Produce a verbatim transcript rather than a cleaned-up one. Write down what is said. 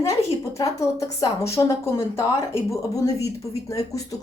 Енергії потратила так само, що на коментар або, або на відповідь на якусь.